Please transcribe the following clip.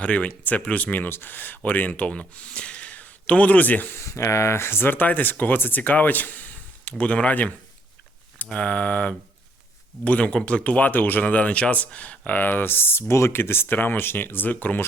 Гривень. Це плюс-мінус орієнтовно. Тому, друзі, звертайтесь, кого це цікавить. Будемо раді. Будемо комплектувати вже на даний час вулики 10-рамочні з кормушками.